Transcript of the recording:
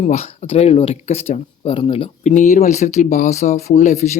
വാ, അത്രയേ ഉള്ളൂ, റിക്വസ്റ്റാണ്, വേറൊന്നുമില്ല. പിന്നെ ഈ ഒരു മത്സരത്തിൽ Barca full efficient.